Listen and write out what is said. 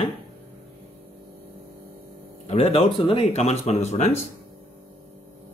அப்படியே டவுட்ஸ் இருந்தால் நீங்கள் கமெண்ட்ஸ் பண்ணுங்கள் ஸ்டூடெண்ட்ஸ்.